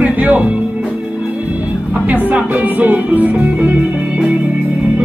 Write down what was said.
Aprendeu a pensar pelos outros.